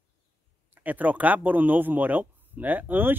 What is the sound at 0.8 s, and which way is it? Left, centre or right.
Speech, right.